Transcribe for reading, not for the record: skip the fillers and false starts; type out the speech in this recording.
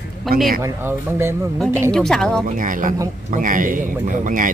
Ban đêm. Ban đêm ban đêm chú sợ không? Ban ngày lạnh, ban ngày.